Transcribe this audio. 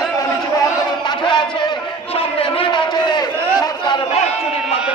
যুব আন্দোলন মাঠে আছে। সামনে নির্বাচনে সরকার ভোট চুরির মাধ্যমে।